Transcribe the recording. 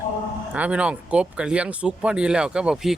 หาพี่น้องกบกับเลี้ยงสุกพอดีแล้วก็บอกพริก